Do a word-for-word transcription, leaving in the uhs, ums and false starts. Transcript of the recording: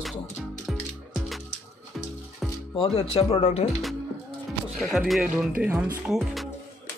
दोस्तों बहुत ही अच्छा प्रोडक्ट है। उसका खाली ये ढूंढते हैं हम स्कूप।